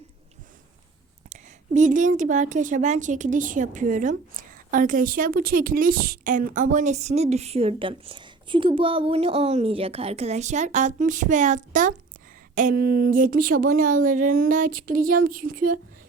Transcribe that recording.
Bildiğiniz gibi arkadaşlar, ben çekiliş yapıyorum. Arkadaşlar, bu çekiliş abonesini düşürdüm. Çünkü bu abone olmayacak arkadaşlar. 60 veyahut da 70 abone aralarında açıklayacağım. Çünkü